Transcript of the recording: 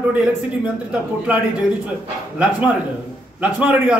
Electricity మంత్రితో కొట్లాడి జగదీశ్వర్ లక్ష్మారెడ్డి గారు.